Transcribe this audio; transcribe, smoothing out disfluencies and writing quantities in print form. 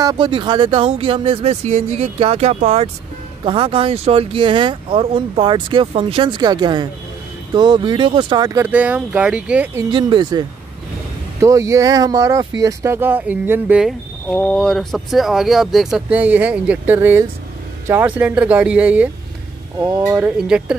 आपको दिखा देता हूँ कि हमने इसमें CNG के क्या क्या पार्ट्स कहाँ कहाँ इंस्टॉल किए हैं और उन पार्ट्स के फंक्शंस क्या क्या हैं। तो वीडियो को स्टार्ट करते हैं हम गाड़ी के इंजन बे से। तो ये है हमारा फिएस्टा का इंजन बे और सबसे आगे आप देख सकते हैं ये है injector rails. 4 cylinder गाड़ी है ये और इंजेक्टर।